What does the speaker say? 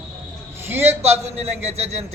ही एक बाजू निलंग्याच्या जनते.